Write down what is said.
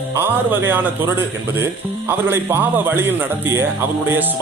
6 வகையான துறடு என்பது அவர்களை பாவ வழியில் நடத்திய அவர்களுடைய